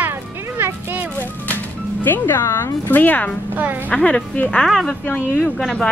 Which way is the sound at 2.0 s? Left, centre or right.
Left.